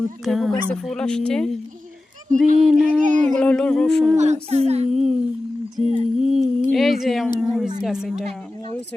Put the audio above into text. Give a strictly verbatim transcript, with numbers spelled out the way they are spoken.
লেবু গাছে ফুল আসছে। এগুলো হলো রসুন গাছ। এই যে মরিচ গাছ, এটা মরিচ।